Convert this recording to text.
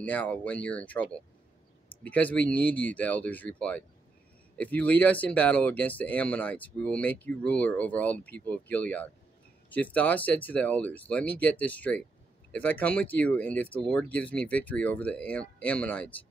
Now when you're in trouble? Because we need you, the elders replied. If you lead us in battle against the Ammonites, we will make you ruler over all the people of Gilead. Jephthah said to the elders, "Let me get this straight. If I come with you, and if the Lord gives me victory over the Ammonites,